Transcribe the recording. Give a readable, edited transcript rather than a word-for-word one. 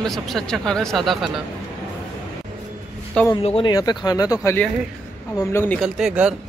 में सबसे अच्छा खाना है सादा खाना। तो अब हम लोगों ने यहाँ पे खाना तो खा लिया है, अब हम लोग निकलते हैं घर।